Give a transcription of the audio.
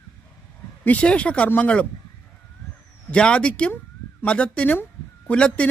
വിശേഷ കർമ്മങ്ങളും ജാതിക്കും മതത്തിനും കുലത്തിനും.